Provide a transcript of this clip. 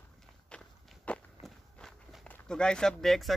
तो गाइस आप देख सकते।